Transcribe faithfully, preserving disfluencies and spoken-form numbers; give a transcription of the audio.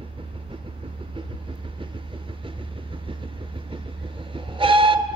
(no speech)